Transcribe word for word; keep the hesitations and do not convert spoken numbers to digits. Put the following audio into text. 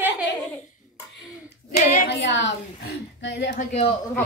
Kaya, kaya, kaya.